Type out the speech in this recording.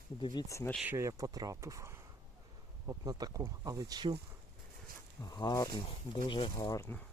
І дивіться, на що я потрапив. От на таку аличу. Гарно, дуже гарно.